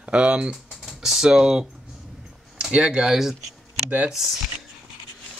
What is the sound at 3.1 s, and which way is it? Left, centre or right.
Speech, centre.